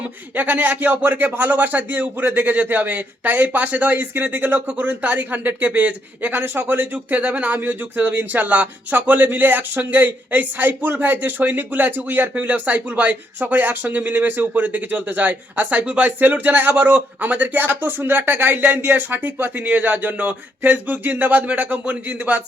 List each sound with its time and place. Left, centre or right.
0.3 s a man's voice: right